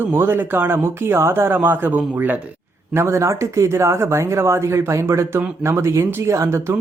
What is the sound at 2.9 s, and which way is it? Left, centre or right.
Speech, right.